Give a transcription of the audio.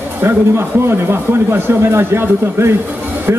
Pega o de Marconi, Marconi vai ser homenageado também.